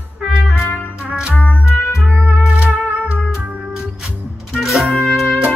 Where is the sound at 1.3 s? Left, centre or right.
Left.